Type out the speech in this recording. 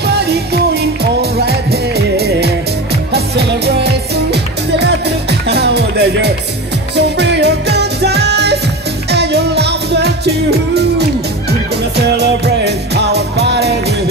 Party going on right here. A celebration, the laughter of the years. So bring your good times and your laughter too. We're gonna celebrate our party with.